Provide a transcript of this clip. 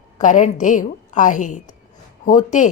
कारण देव आहेत, होते.